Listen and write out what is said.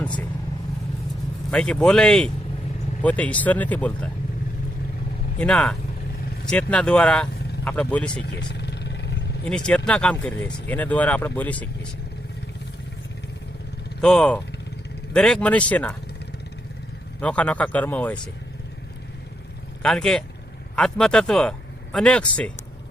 છે. બાકી બોલે એ પોતે ઈશ્વર નથી બોલતા, એના ચેતના દ્વારા આપણે બોલી શકીએ છીએ. એની ચેતના કામ કરી રહી છે, એના દ્વારા આપણે બોલી શકીએ છીએ. તો દરેક મનુષ્યના નોખા નોખા કર્મ હોય છે, કારણ કે આત્મતત્વ અનેક છે.